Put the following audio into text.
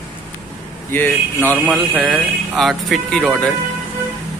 ये नॉर्मल है, 8 फीट की रॉड है।